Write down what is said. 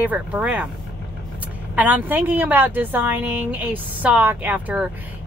Favorite brim. And I'm thinking about designing a sock after